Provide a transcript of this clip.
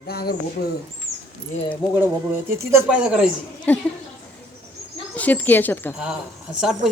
डांगर भोपळं, हे मोगडं भोपळं, ते तिथंच फायदा करायची. शेतकी याच्यात का? हा, 60.